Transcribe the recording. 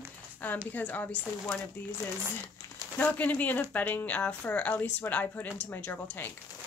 Because obviously one of these is not going to be enough bedding for at least what I put into my gerbil tank.